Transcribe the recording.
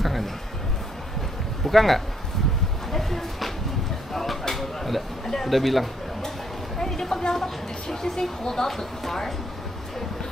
Nggak nih? Buka nggak? Ada. Udah bilang. Eh, dia bilang apa? Did she just say hold out the card?